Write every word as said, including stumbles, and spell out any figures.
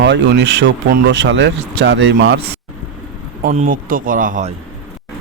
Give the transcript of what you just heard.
হয় উনিশশো পনেরো সালের চারই মার্চ উন্মুক্ত করা হয়।